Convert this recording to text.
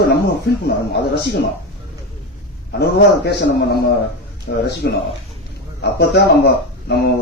நம்ம ஃபீல் பண்ணணும், அதை ரசிக்கணும். அனுபவமாக அதை பேச நம்ம ரசிக்கணும். அப்போ தான் நம்ம நம்ம.